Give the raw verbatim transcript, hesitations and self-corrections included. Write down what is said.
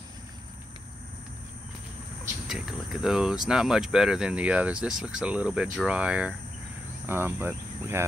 Take a look at those. Not much better than the others. This looks a little bit drier, um, but we have.